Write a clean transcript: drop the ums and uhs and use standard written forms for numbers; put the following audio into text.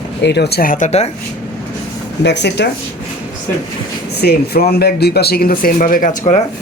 এইটা হচ্ছে হাতাটা, ব্যাক সাইডটা same, front back দুই পাশে কিন্তু সেমভাবে কাজ করা।